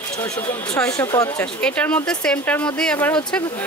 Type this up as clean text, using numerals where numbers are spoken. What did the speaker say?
650। এটার মধ্যে সেমটার মধ্যেই আবার হচ্ছে।